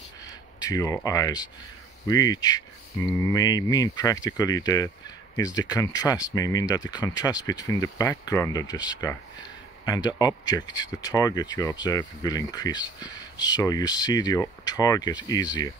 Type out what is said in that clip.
to your eyes, which may mean practically the contrast may mean that the contrast between the background of the sky and the object, the target you observe, will increase. So you see your target easier.